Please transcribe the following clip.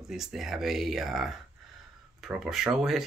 This they have a proper showerhead.